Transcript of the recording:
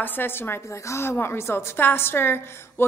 Process, you might be like, oh, I want results faster. Well,